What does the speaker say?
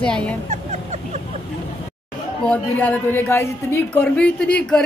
से आई हैं। बहुत बुरी हालत हो रही है गाइस, इतनी गर्मी, इतनी गर्मी।